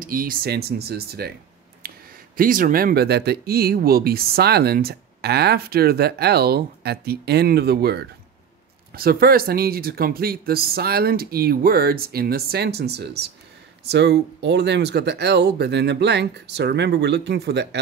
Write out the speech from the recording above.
E sentences today. Please remember that the E will be silent after the L at the end of the word. So first I need you to complete the silent E words in the sentences. So all of them has got the L, but then the blank. So remember, we're looking for the